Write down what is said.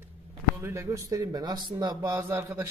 Yoluyla göstereyim ben. Aslında bazı arkadaşlar